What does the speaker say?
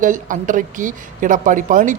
அன்றைக்கு எடப்பாடி.